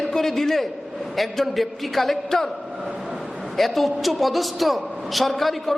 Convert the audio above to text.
করে দিলে একজন ডেপুটি কালেক্টর, এত উচ্চ পদস্থ সরকারি।